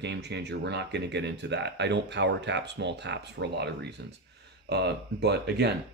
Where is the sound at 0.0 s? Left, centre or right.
Right.